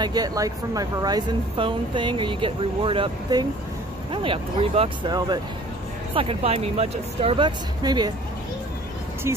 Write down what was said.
I get like from my Verizon phone thing, or you get RewardUp thing. I only got $3 though, but it's not gonna buy me much at Starbucks. Maybe a tea.